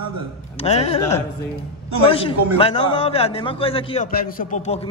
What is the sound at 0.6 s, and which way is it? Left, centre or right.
Speech, centre.